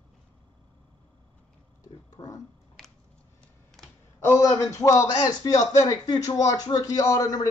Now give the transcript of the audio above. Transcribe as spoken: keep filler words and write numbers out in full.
David Perron. eleven twelve S P Authentic Future Watch Rookie Auto number